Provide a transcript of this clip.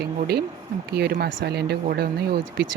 കൂടി നമുക്ക് ഈ ഒരു മസാലേന്റെ കൂടെ ഒന്ന് യോജിപ്പിച്ച്.